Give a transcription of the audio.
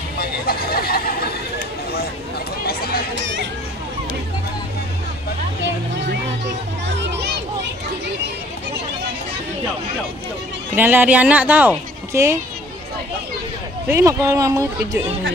Kena lari anak tau. Okey. Jadi mak kau mama terkejut.